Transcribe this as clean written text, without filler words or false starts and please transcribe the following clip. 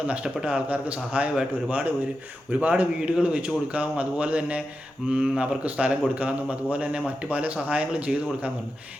നഷ്ടപ്പെട്ട ആൾക്കാർക്ക് സഹായമായിട്ട് ഒരുപാട് പേര് ഒരുപാട് വീടുകൾ വെച്ച് കൊടുക്കാവും, അതുപോലെ തന്നെ അവർക്ക് സ്ഥലം കൊടുക്കാമെന്നും അതുപോലെ തന്നെ മറ്റു പല സഹായങ്ങളും ചെയ്തു കൊടുക്കാമെന്നുണ്ട്.